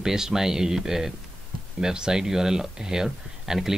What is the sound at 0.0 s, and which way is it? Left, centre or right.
Speech, centre.